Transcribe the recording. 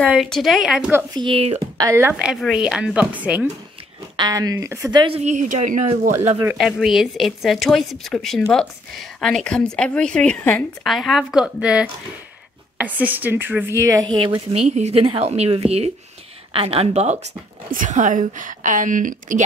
So today I've got for you a Lovevery unboxing. For those of you who don't know what Lovevery is, it's a toy subscription box and it comes every 3 months. I have got the assistant reviewer here with me who's going to help me review and unbox. So yeah,